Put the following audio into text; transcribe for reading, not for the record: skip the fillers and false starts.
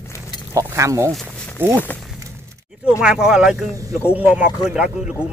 ហក់ខំហ្មងអូ សួរម៉ែបងប្អូនឥឡូវគឺលោកគ្រូមកឃើញបណ្ដោយគឺលោកគ្រូ។